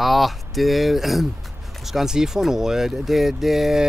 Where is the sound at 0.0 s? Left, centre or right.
Centre.